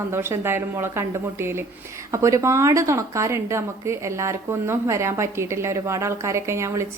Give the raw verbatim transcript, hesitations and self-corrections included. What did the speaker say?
സന്തോഷം എന്തായാലും മോളെ കണ്ടുമുട്ടിയതിൽ. അപ്പോൾ ഒരുപാട് തുണക്കാരുണ്ട് നമുക്ക്, എല്ലാവർക്കും ഒന്നും വരാൻ പറ്റിയിട്ടില്ല. ഒരുപാട് ആൾക്കാരൊക്കെ ഞാൻ വിളിച്ച്.